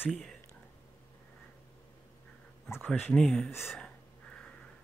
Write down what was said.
See it. But the question is,